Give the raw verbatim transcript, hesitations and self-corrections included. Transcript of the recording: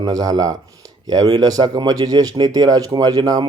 झाला. यावेळी लसाकमाचे ज्येष्ठ नेते राजकुमार नाम.